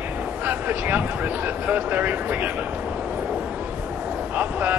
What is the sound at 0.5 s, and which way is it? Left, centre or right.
Speech, right.